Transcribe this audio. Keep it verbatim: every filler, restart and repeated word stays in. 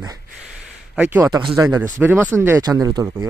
はい、今日は高須ダイナで滑りますんで、チャンネル登録よ